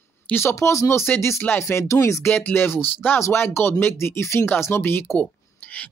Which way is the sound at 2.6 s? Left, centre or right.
Left.